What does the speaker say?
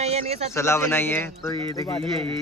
सलाह बनाई है। तो ये देखिए।